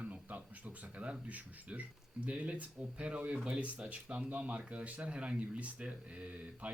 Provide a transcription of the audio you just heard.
.69'a kadar düşmüştür. Devlet Opera ve Balesi de açıklandı ama arkadaşlar herhangi bir liste.